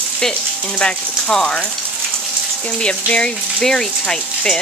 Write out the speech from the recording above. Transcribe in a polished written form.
Fit in the back of the car. It's going to be a very, very tight fit.